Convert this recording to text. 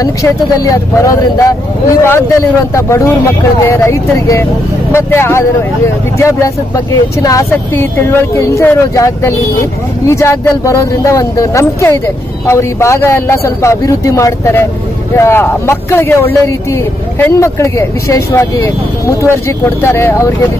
ನನ್ನ ಕ್ಷೇತ್ರದಲ್ಲಿ ಅದು ಬರೋದ್ರಿಂದ ಈ ಭಾಗದಲ್ಲಿರುವಂತ ಬಡವ್ರ ಮಕ್ಕಳಿಗೆ, ರೈತರಿಗೆ ಮತ್ತೆ ವಿದ್ಯಾಭ್ಯಾಸದ ಬಗ್ಗೆ ಹೆಚ್ಚಿನ ಆಸಕ್ತಿ, ತಿಳುವಳಿಕೆ ಇಲ್ಲದೆ ಇರೋ ಜಾಗದಲ್ಲಿ ಈ ಜಾಗದಲ್ಲಿ ಬರೋದ್ರಿಂದ ಒಂದು ನಂಬಿಕೆ ಇದೆ, ಅವ್ರು ಈ ಭಾಗ ಎಲ್ಲ ಸ್ವಲ್ಪ ಅಭಿವೃದ್ಧಿ ಮಾಡ್ತಾರೆ, ಮಕ್ಕಳಿಗೆ ಒಳ್ಳೆ ರೀತಿ, ಹೆಣ್ಮಕ್ಳಿಗೆ ವಿಶೇಷವಾಗಿ ಮುತುವರ್ಜಿ ಕೊಡ್ತಾರೆ, ಅವ್ರಿಗೆ.